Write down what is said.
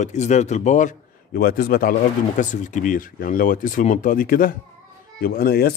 هتقيس دايرة ال power يبقى هتثبت على أرض المكثف الكبير، يعني لو هتقيس في المنطقة دي كده يبقى أنا قياسي.